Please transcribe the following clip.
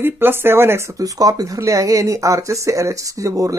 Plus 7x है तो इसको आप इधर ले आएंगे, यानी RHS से LHS की जब ओर।